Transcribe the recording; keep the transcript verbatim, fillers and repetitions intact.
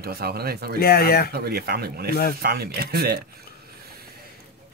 To herself, I mean, it's not really a family, Yeah, yeah. It's not really a family one. It's No. a family meal, is it?